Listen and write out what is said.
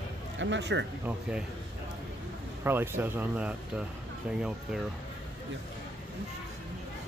I'm not sure. Okay. Probably says on that thing out there. Yeah.